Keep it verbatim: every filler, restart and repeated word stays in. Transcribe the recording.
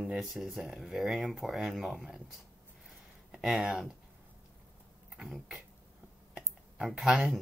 This is a very important moment. And I'm kind of